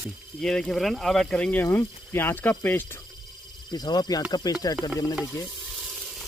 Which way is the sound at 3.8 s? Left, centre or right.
Left.